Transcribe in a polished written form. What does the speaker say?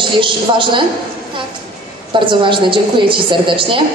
Myślisz, ważne? Tak. Bardzo ważne, dziękuję Ci serdecznie.